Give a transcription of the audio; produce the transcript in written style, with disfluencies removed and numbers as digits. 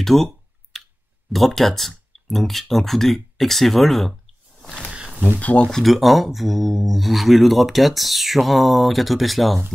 Plutôt drop 4. Donc un coup d'Ex-Evolve. Donc pour un coup de 1, vous jouez le drop 4 sur un Katopesla.